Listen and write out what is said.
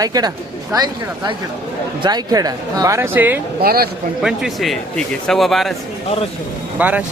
जायखेडा. जायखेडा, जायखेडा. जायखेडा. 1200. 1225. 2500. ठीक आहे. 1225. 1200. 1200.